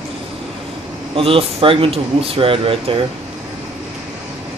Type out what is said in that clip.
Oh, there's a fragment of Wuuthrad right there.